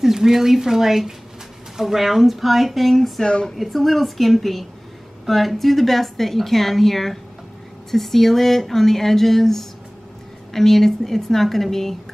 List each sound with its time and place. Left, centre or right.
0.0 s a woman's voice: centre
3.3 s a woman's voice: left
3.5 s a woman's voice: centre